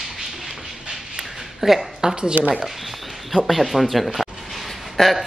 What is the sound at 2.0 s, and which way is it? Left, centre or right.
Speech, right.